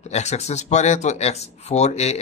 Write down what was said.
तो x axis पर है तो x 4a।